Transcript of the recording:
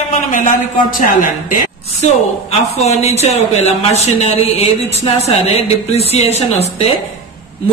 మనం ఎలా రికార్డ్ చేయాలంటే, సో ఆ ఫర్నిచర్ ఒకవేళ మషినరీ ఏది ఇచ్చినా సరే డిప్రిసియేషన్ వస్తే.